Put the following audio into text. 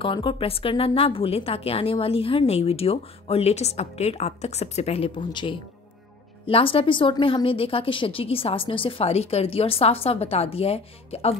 Icon को press करना ना भूलें ताकि आने वाली हर नई वीडियो और लेटेस्ट अपडेट आप तक सबसे पहले पहुंचे। लास्ट एपिसोड में हमने देखा कि शज्जी की सास ने उसे फारिग कर दिया और साफ साफ बता दिया है कि अब।